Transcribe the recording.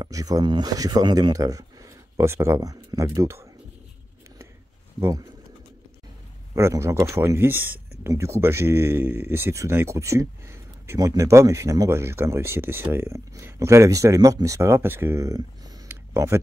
J'ai foiré mon démontage. Bon, c'est pas grave, on a vu d'autres. Bon. Voilà, donc j'ai encore foiré une vis. Donc du coup, bah, j'ai essayé de souder un écrou dessus. Puis bon, il tenait pas, mais finalement, bah, j'ai quand même réussi à desserrer. Donc là, la vis là, elle est morte, mais c'est pas grave parce que, bah, en fait,